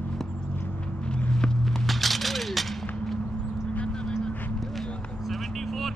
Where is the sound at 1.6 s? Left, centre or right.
Centre.